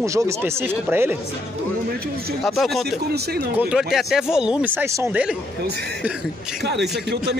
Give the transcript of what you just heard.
Um jogo específico pra ele? Normalmente um jogo Rapaz, específico eu não sei não. O controle tem até volume, sai som dele? Cara, isso aqui eu também.